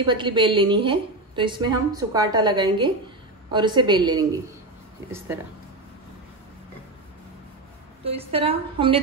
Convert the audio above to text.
पतली बेल लेनी है, तो इसमें हम सूखा आटा लगाएंगे और उसे बेल लेंगे इस तरह। तो इस तरह हमने।